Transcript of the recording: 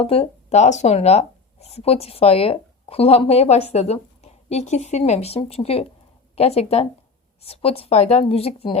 Daha sonra Spotify'ı kullanmaya başladım. İyi ki silmemişim. Çünkü gerçekten Spotify'dan müzik dinlemek.